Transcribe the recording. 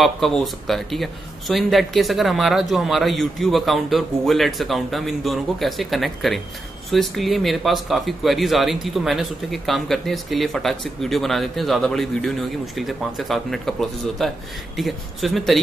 आपका वो हो सकता है, ठीक है। सो in that case अगर हमारा यूट्यूब अकाउंट और Google ads account है, हम इन दोनों को कैसे कनेक्ट करें। सो इसके लिए मेरे पास काफ़ी क्वेरीज आ रही थी, तो मैंने सोचा कि काम करते हैं, इसके लिए फटाक से एक वीडियो बना देते हैं। ज़्यादा बड़ी वीडियो नहीं होगी, मुश्किल से 5 से 7 मिनट का प्रोसेस होता है, ठीक है। सो इसमें तरीका